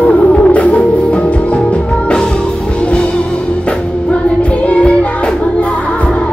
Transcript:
Running in and out my life.